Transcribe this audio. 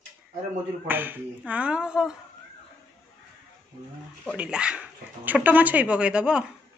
ଆରେ ମଝିରେ ପଡ଼ାଉଛି। ଆହୋ, ପଡ଼ିଲା। ଛୋଟ ମାଛ ବି ପକେଇଦବ।